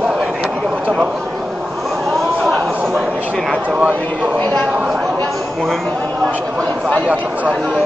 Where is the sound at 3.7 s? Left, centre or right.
Centre.